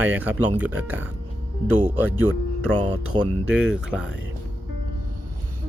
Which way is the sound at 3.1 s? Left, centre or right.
Centre.